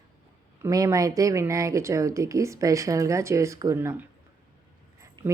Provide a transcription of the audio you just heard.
మేమైతే వినాయక చవితికి స్పెషల్గా చేసుకున్నాం.